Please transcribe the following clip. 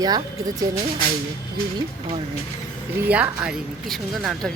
রিয়া কিন্তু চেনে, আর এই রিমি আমার মেয়ে, রিয়া আর রিমি, কি সুন্দর নামটা।